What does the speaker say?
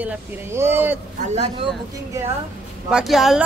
फिरे ये. अल्लाह में वो बुकिंग गया. बाकी अल्लाह.